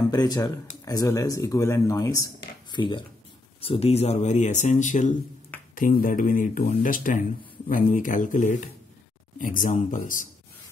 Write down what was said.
Temperature as well as equivalent noise figure. So these are very essential thing that we need to understand when we calculate examples.